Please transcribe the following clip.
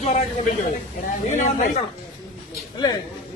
കൊണ്ടിരിക്കുന്നത്. ഇങ്ങനെ വന്നേക്കണം അല്ലേ?